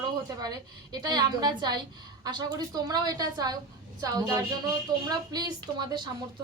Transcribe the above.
হতে পারে, এটাই আমরা চাই। আশা করি তোমরাও এটা চাও, যার জন্য তোমরা প্লিজ তোমাদের সামর্থ্য।